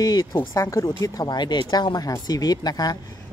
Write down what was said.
ที่ถูกสร้างขึ้นอุทิศถวายแด่เจ้ามหาชีวิตนะคะ